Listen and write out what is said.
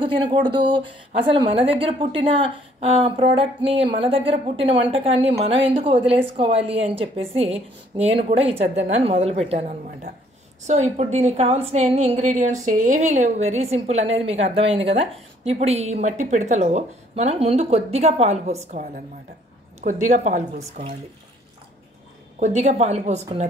తినకూడదు? అసలు మన దగ్గర పుట్టిన ప్రోడక్ట్ని, మన దగ్గర పుట్టిన వంటకాన్ని మనం ఎందుకు వదిలేసుకోవాలి అని చెప్పేసి నేను కూడా ఈ చద్దన్నాన్ని మొదలుపెట్టాను అనమాట. సో ఇప్పుడు దీనికి కావాల్సిన అన్ని ఇంగ్రీడియంట్స్ ఏమీ లేవు, వెరీ సింపుల్ అనేది మీకు అర్థమైంది కదా. ఇప్పుడు ఈ మట్టి పిడతలో మనం ముందు కొద్దిగా పాలు పోసుకోవాలన్నమాట. కొద్దిగా పాలు పోసుకోవాలి. కొద్దిగా పాలు పోసుకున్న